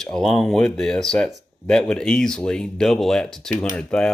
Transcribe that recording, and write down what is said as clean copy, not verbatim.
Along with this, that would easily double that to 200,000.